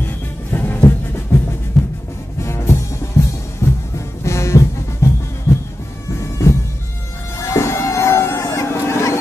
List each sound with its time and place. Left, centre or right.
0.0 s music: left
1.3 s music: left
1.8 s music: centre
2.4 s music: left
7.3 s a sound: left